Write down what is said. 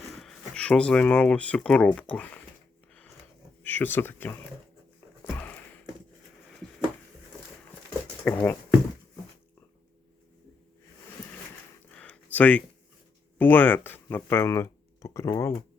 Що займало всю коробку? Що це таке? Ого. Цей плед, напевно, покривало.